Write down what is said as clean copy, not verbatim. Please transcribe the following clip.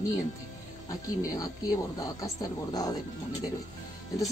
Aquí miren, aquí he bordado, acá está el bordado del monedero. Entonces